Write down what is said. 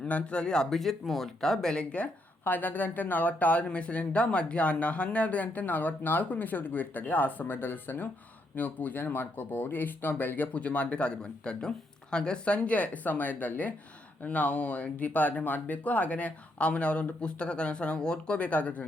ನಂತರದಲ್ಲಿ ಅಭಿಜಿತ್ ಮುಹೂರ್ತ ಬೆಳಗ್ಗೆ 11 ಗಂಟೆ 46 ನಿಮಿಷದಿಂದ ಮಧ್ಯಾಹ್ನ 12 ಗಂಟೆ 44 ನಿಮಿಷವರೆಗೂ ಇರ್ತದೆ. ಆ ಸಮಯದಲ್ಲಿ ಸಹ ನೀವು ಪೂಜೆಯನ್ನು ಮಾಡ್ಕೋಬಹುದು. ಇಷ್ಟು ನಾವು ಬೆಳಗ್ಗೆ ಪೂಜೆ ಮಾಡಬೇಕಾಗಿರುವಂಥದ್ದು. ಹಾಗೆ ಸಂಜೆ ಸಮಯದಲ್ಲಿ ನಾವು ದೀಪಾರಾಧನೆ ಮಾಡಬೇಕು. ಹಾಗೆಯೇ ಅಮ್ಮನವರೊಂದು ಪುಸ್ತಕಗಳನ್ನು ಸಹ ನಾವು ಓದ್ಕೋಬೇಕಾಗುತ್ತದೆ.